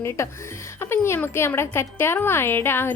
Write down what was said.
കേട്ടോ. അപ്പം ഇനി നമുക്ക് നമ്മുടെ കറ്റാർ വാഴയുടെ ആ.